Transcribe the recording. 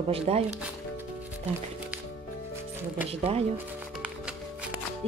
Освобождаю. Так, освобождаю.